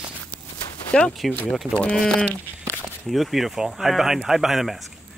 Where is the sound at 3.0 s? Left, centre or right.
Centre.